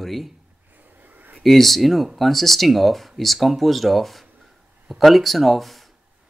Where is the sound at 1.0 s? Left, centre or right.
Right.